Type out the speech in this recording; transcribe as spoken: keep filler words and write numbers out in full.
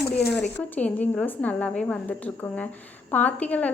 முடியிற வரைக்கும் changing rose நல்லாவே வந்துட்டுருக்குங்க. பாத்திகள்.